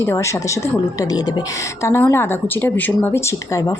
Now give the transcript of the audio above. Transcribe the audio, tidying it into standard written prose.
দেওয়ার সাথে সাথে হলুদটা দিয়ে দেবে, তা না হলে আদা কুচিটা ভীষণভাবে ছিটকায় বা।